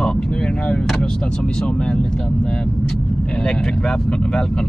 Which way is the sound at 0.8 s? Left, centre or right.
Centre.